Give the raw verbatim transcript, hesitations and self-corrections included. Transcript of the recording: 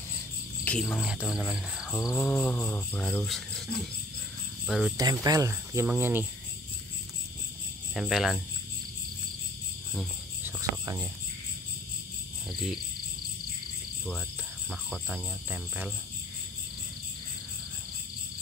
Kimeng ya teman-teman. Oh, baru baru tempel kimengnya nih, tempelan nih, sok-sokan ya. Jadi buat mahkotanya tempel.